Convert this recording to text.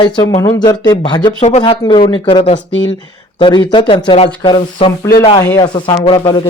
म्हणून जर ते भाजपसोबत हातमिळवणी करत असतील तर इथं त्यांचं राजकारण संपलेलं आहे, असं सांगोला तालुक्यात.